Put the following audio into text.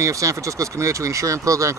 Of San Francisco is committed to ensuring program